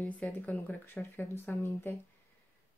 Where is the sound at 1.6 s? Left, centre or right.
Left.